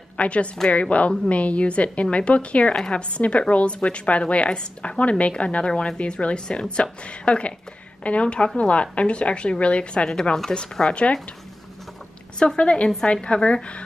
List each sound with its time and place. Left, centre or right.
0.2 s a woman's voice: left
12.4 s a woman's voice: centre